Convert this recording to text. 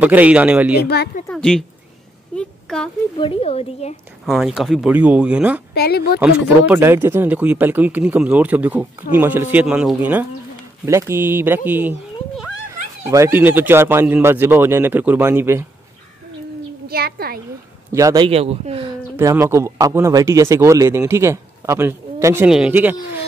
बकरा ईद आने वाली है। एक बात बताऊं? जी। ये काफी बड़ी हो रही है। हाँ ये काफी बड़ी हो गई है ना, पहले बहुत हम इसको प्रॉपर डाइट देते हैं ना। देखो ये पहले कभी कितनी कमजोर थी, अब देखो कितनी माशाल्लाह सेहतमंद हो गई ना। ब्लैकी ब्लैकी वाइटी ने तो 4-5 दिन बाद ज़िबा हो जाना फिर कुर्बानी पे। याद आई, याद आई क्या आपको? फिर हम आपको ना वाइटी जैसे एक और ले देंगे, ठीक है? आपने टेंशन नहीं लेनी, ठीक है?